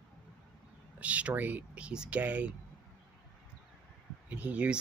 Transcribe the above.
straight. He's gay. And he uses